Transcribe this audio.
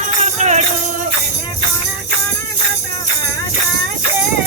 રમકડું. એને કોણ કોણ ગોતવા જાય છે?